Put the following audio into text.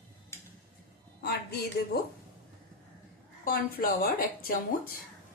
আর দিয়ে দেব কর্নফ্লাওয়ার 1 চামচ।